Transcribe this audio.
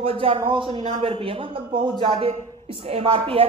2999 रुपये, मतलब बहुत ज़्यादा इसका MRP है।